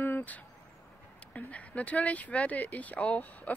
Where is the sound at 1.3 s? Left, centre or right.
Left.